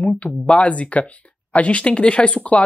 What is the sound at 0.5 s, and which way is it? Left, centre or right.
Speech, left.